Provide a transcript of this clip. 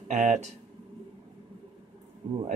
At, ooh, I